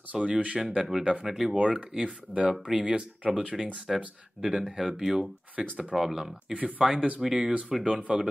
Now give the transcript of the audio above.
solution that will definitely work if the previous troubleshooting steps didn't help you fix the problem. If you find this video useful, don't forget to